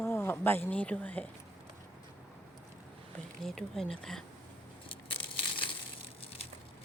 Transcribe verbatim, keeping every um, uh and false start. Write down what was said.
ก็ใบนี้ด้วย ใบนี้ด้วยนะคะ